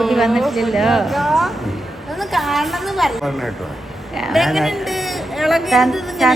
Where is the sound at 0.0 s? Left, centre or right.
Centre.